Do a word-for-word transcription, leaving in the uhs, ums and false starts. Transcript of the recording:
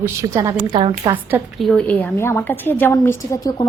অবশ্যই জানাবেন, কারণ কাস্টার্ড প্রিয় এ আমি। আমার কাছে যেমন মিষ্টি জাতীয় কোনো।